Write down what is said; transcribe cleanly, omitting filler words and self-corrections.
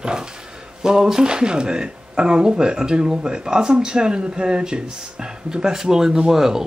Well, I was looking at it, and I love it, I do love it, but as I'm turning the pages, with the best will in the world,